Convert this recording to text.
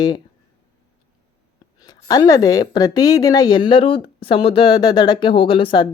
ಅಲ್ಲದೆ ಪ್ರತಿದಿನ ಎಲ್ಲರೂ ಸಮುದ್ರದ ದಡಕ್ಕೆ ಹೋಗಲು ಸಾಧ್ಯ.